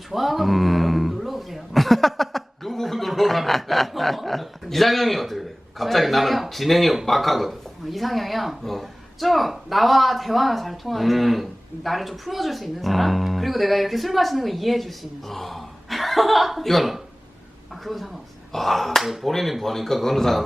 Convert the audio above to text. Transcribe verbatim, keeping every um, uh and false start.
좋아하거든요. 음. 여러분 놀러 오세요. 누구 놀러 가는데? 이상형이 어떻게 돼? 갑자기 나는 이상형? 진행이 막 하거든. 어, 이상형이요. 어. 좀 나와 대화가 잘 통하는 사람, 음. 나를 좀 품어줄 수 있는 사람, 음. 그리고 내가 이렇게 술 마시는 거 이해해줄 수 있는 사람. 아. 이거는 아, 그건 상관없어요. 아, 그 본인이 보니까 그거는 상관.